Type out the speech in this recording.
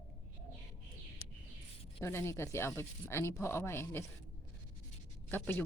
ต้นอันนี้ก็สิเอาไป อันนี้เพาะเอาไว้เดี๋ยว กลับไปอยู่